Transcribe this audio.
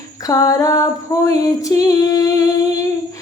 খারাপ হয়েছি।